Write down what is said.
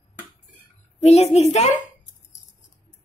We'll just mix them.